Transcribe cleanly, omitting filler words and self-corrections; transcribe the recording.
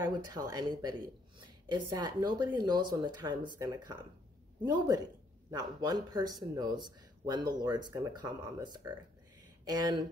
I would tell anybody is that nobody knows when the time is going to come. Nobody, not one person knows when the Lord's going to come on this earth. And